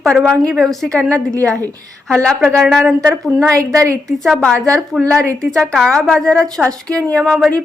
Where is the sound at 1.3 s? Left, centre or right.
Right.